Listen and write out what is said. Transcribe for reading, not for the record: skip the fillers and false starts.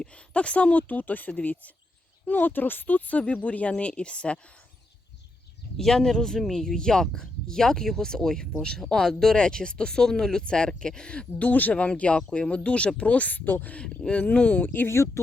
Так само тут ось, дивіться. Ну, от ростуть собі бур'яни і все. Я не розумію, як його. Ой, Боже. А, до речі, стосовно люцерки, дуже вам дякуємо. Дуже просто, ну, і в Ютуб.